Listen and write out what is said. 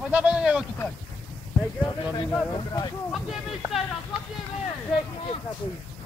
Dawaj do niego tutaj! Łapiemy ich teraz, łapiemy! Trzech jest na boisku.